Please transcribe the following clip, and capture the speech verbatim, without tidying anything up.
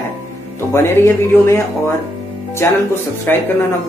तो बने रहिए वीडियो में और चैनल को सब्सक्राइब करना ना।